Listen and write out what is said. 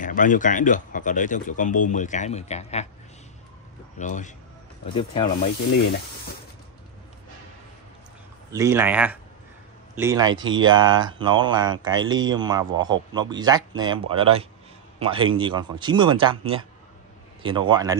Bao nhiêu cái cũng được, hoặc ở đấy theo kiểu combo 10 cái 10 cái ha. Rồi, tiếp theo là mấy cái ly này. Ly này ha. Ly này thì nó là cái ly mà vỏ hộp nó bị rách nên em bỏ ra đây. Ngoại hình thì còn khoảng 90% nhé. Thì nó gọi là.